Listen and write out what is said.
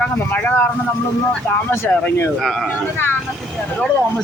മഴ കാരണം നമ്മളൊന്ന് താമസിച്ചാ ഇറങ്ങിയത്. ഒരുപാട് താമസിച്ചു.